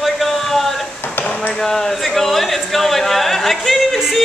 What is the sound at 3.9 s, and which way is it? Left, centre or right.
Yodeling, centre.